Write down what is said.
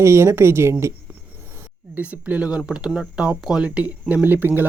అయినా పే చేయండి. డిస్ప్లేలో కనపడుతున్న టాప్ క్వాలిటీ నెమలి పింగళ.